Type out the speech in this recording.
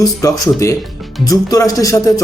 টকশোতে যুক্তরাষ্ট্রের সাথে।